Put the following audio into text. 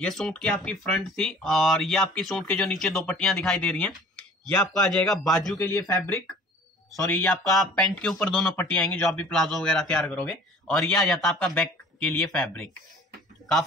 ये सूट की आपकी फ्रंट थी और ये आपकी सूट के जो नीचे दो पट्टियां दिखाई दे रही हैं, ये आपका आ जाएगा बाजू के लिए फैब्रिक, सॉरी ये आपका पैंट के ऊपर दोनों पट्टियां आएंगी जो आप भी प्लाजो वगैरह तैयार करोगे, और ये आ जाता है आपका बैक के लिए फैब्रिक। काफी।